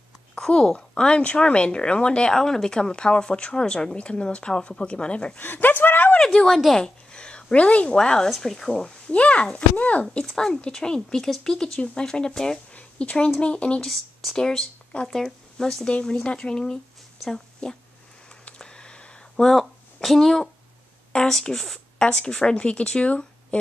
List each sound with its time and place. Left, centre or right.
0.3 s a woman's voice: centre
5.4 s speech: left
6.2 s speech: centre
6.7 s a woman's voice: centre
7.9 s speech: centre
9.1 s a woman's voice: left
10.1 s speech: centre
12.7 s a sound: left
13.3 s a woman's voice: left
13.7 s a woman's voice: centre
18.4 s a sound: centre
19.5 s speech: centre; by 23.6 s left